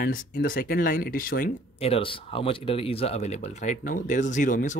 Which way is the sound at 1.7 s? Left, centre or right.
Left.